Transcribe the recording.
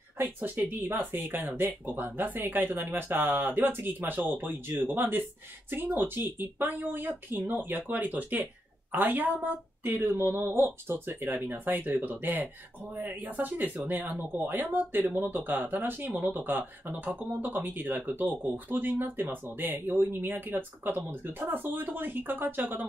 はい。そして D は正解なので、5番が正解となりました。では次行きましょう。問い15番です。次のうち、一般用医薬品の役割として、誤ってるものを一つ選びなさいということで、これ優しいですよね。こう、誤ってるものとか、正しいものとか、過去問とか見ていただくと、こう、太字になってますので、容易に見分けがつくかと思うんですけど、ただそういうところで引っかかっちゃう方も